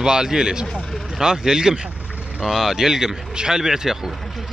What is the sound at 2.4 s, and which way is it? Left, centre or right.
Speech, centre.